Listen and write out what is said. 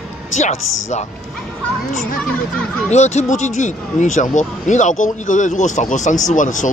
价值啊。他听不进去。因为听不进去，你想不？你老公一个月如果少个3、4万的收。